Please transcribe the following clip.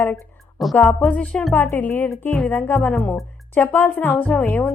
Correct. ఒక opposition party లీడర్కి ఈ విధంగా మనము చెప్పాల్సిన అవసరం ఏముంది?